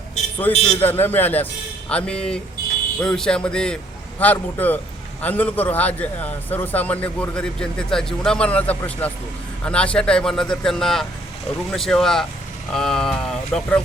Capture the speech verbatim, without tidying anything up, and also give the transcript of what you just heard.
सोयीसुविधा न मिळाल्यास आम्ही भविष्यामध्ये फार मोठं आंदोलन करू. हा ज सर्वसामान्य गोरगरीब जनतेचा जीवनामरणाचा प्रश्न असतो आणि अशा टायमांना जर त्यांना रुग्णसेवा डॉक्टरां.